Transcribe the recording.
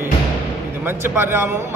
ఇది మంచి పరిణామం.